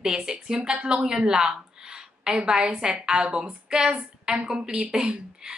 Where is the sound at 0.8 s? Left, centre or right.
Centre.